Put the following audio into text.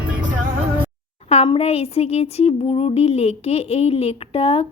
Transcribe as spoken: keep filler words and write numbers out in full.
আমরা এসে গেছি বুরুডি লেকে। এই লেকটা।